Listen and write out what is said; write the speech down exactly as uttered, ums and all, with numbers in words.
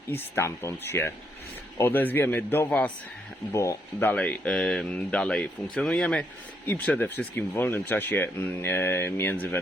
I stamtąd się odezwiemy do Was, bo dalej, dalej funkcjonujemy i przede wszystkim w wolnym czasie między.